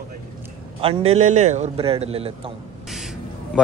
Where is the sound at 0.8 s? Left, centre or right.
Right.